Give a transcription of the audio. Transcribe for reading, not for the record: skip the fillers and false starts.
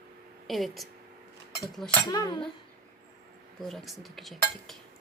Evet. Yaklaştır böyle. Tamam mı? Boraksı dökecektik.